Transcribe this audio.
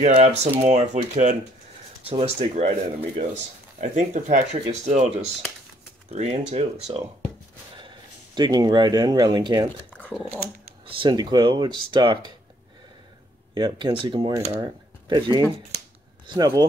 Grab some more if we could. So let's dig right in, amigos. I think the pack trick is still just 3 and 2, so digging right in, Relicanth. Cool. Cyndaquil, which stuck. Yep, Ken Sugimori art. Pidgey. Snubbull.